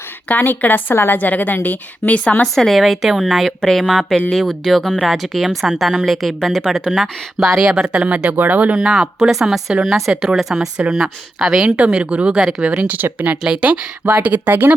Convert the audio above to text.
కానీ ఇక్కడ అస్సలు అలా జరగదండి. మీ సమస్యలు ఏవైతే ఉన్నాయో, ప్రేమ, పెళ్ళి, ఉద్యోగం, రాజకీయం, సంతానం లేక ఇబ్బంది పడుతున్నా, భార్యాభర్తల మధ్య గొడవలున్నా, అప్పుల సమస్యలున్నా, శత్రువుల సమస్యలున్నా, అవేంటో మీరు గురువు గారికి వివరించి చెప్పినట్లయితే వాటికి తగిన